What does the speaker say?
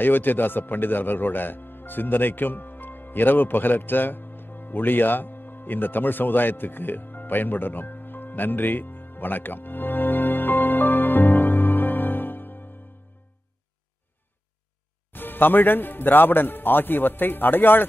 அயோத்திதாச பண்டிதர் அவர்களோட சிந்தனைக்கும் இரவு பகலற்ற ஒளியா இந்த தமிழ் சமுதாயத்துக்கு பயன்படணும். நன்றி, வணக்கம். தமிழன், திராவிடன் ஆகியவற்றை அடையாள